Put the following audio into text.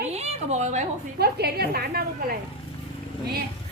นี่ก็บอกไว้60 พวกเกียรเรียกหลานมาลูกอะไร นี่